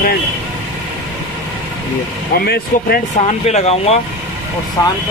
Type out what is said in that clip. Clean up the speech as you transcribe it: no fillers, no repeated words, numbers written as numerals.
Friend. अब मैं इसको फ्रेंड सान पे लगाऊंगा और सान।